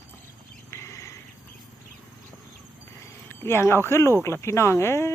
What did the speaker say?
เลี้ยงเอาคือลูกล่ะพี่น้องเอ้